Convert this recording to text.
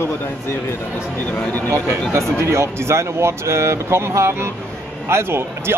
Turbodyne-Serie, dann das sind die drei, die Okay, das sind die, die auch Design Award bekommen haben. Also, die